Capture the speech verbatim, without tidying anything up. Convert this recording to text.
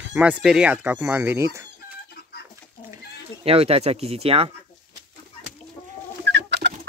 M-a speriat că acum am venit. Ia uitați achiziția.